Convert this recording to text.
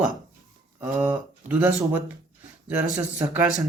दुधासोबत जर असं सकाळ.